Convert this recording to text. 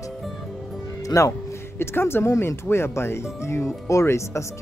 Now, it comes a moment whereby you always ask.